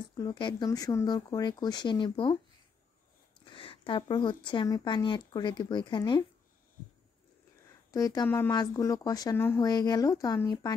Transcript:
মাছগুলোকে একদম সুন্দর করে কষিয়ে নেব। তারপর হচ্ছে আমি পানি অ্যাড করে দিব এখানে। তো এই তো আমার মাছগুলো কষানো হয়ে গেল। তো আমি পানি